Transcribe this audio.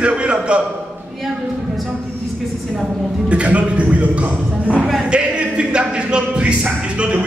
The will of God. Il y a d'autres personnes qui disent que si c'est la volonté de Dieu, It cannot be the will of God. Ça ne peut pas être. Anything that is not pleasant is not the will.